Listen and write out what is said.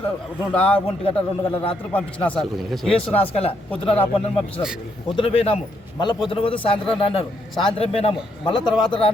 1 గంట 2 గంటల రాత్రి పంపించిన సార్. కేసు రాసుకెళ్ళ పొద్దున రాకుండా పంపించినారు. పొద్దున పోయినాము, మళ్ళీ పొద్దున పోతే సాయంత్రం అన్నారు. సాయంత్రం పోయినాము, మళ్ళీ తర్వాత.